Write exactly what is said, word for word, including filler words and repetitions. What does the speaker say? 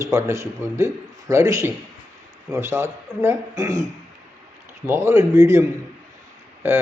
Partnership வந்து flourishing. சாதாரண small and medium.